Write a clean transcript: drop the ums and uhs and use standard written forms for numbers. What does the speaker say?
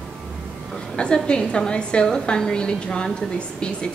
As a painter myself, I'm really drawn to this piece. It